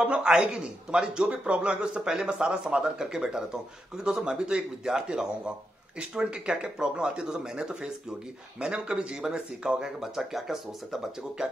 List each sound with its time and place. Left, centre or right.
0.0 s a man's voice: right
0.3 s speech: centre